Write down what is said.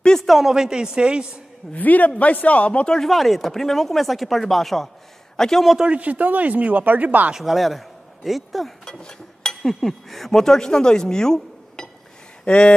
Pistão 96, vira, vai ser, ó, motor de vareta. Primeiro vamos começar aqui a parte de baixo, ó. Aqui é o motor de Titan 2000, a parte de baixo, galera. Eita! Motor Titan 2000.